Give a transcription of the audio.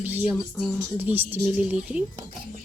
Об'єм 200 мл.